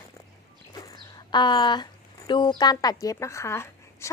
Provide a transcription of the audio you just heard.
ดูการตัดเย็บนะคะ